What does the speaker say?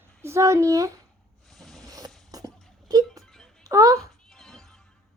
Bir saniye. Git. Ah.